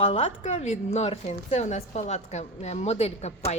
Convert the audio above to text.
Палатка від Norfin. Це у нас палатка моделька.